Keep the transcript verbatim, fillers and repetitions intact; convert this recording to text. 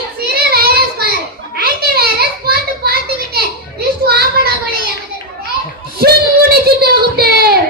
சிறு வைரஸ் கோளாறு. Anti virus போட்டு பார்த்து விட்டேன். லிஸ்ட் ஓபன் ஆகவில்லை. சிங்குனி சித்திரகுப்தே.